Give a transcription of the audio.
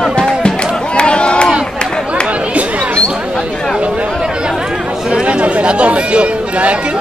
Las dos metió. La de aquel.